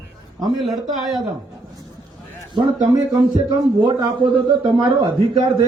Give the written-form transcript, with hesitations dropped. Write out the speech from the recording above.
અમે લડતા આયા હતા, પણ તમે કમસે કમ વોટ આપો તો તમારો અધિકાર છે.